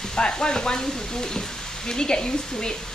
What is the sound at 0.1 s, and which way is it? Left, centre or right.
Speech, left.